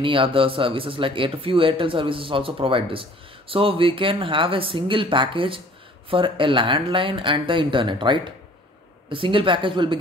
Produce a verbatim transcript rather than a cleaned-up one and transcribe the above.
Other services like a few Airtel services also provide this. So we can have a single package for a landline and the internet, right? A single package will be.